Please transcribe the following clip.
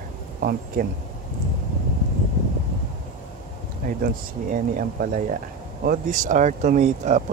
Pumpkin. I don't see any ampalaya. Oh, these are tomato,